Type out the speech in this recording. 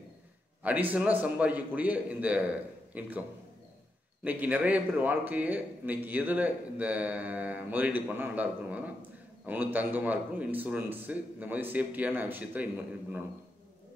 அடிஷ்னலாக சம்பாதிக்கக்கூடிய இந்த இன்கம். இன்றைக்கி நிறைய பேர் வாழ்க்கையே இன்றைக்கி எதில் இந்த முதலீடு பண்ணால் நல்லா இருக்கணும், அவனும் தங்கமாக இருக்கணும், இன்சூரன்ஸு, இந்த மாதிரி சேஃப்டியான விஷயத்தை இன்வெஸ்ட் பண்ணணும்.